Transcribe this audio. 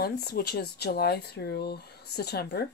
Months, which is July through September.